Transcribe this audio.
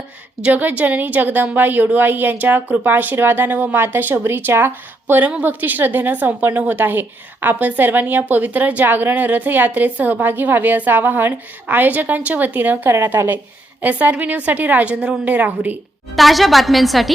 जगज्जननी जगदंबा येडुआई यांच्या कृपा आशीर्वादानं व माता शबरीच्या परमभक्ती श्रद्धेनं संपन्न होत आहे. आपण सर्वांनी या पवित्र जागरण रथयात्रेत सहभागी व्हावे असं आवाहन आयोजकांच्या वतीनं करण्यात आलंय. SRB न्यूजसाठी राजेंद्र उंडे, राहुरी. ताज्या बातम्यांसाठी.